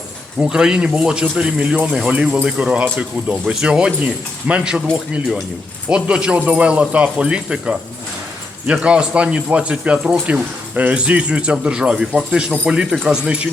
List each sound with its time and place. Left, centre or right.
0.3 s speech: centre